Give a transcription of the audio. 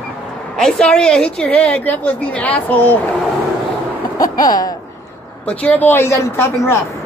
I'm sorry I hit your head. Grandpa was being an asshole. But you're a boy, you got to be tough and rough.